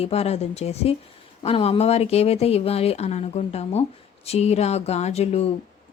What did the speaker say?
దీపారాధన చేసి మనం అమ్మవారికి ఏవైతే ఇవ్వాలి అని అనుకుంటామో చీర, గాజులు,